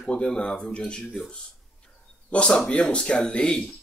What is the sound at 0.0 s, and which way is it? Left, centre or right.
Speech, centre.